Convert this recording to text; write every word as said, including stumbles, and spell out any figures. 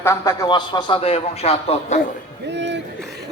তাকে ওয়াসওয়াসা দেয় এবং সে আত্মহত্যা করে।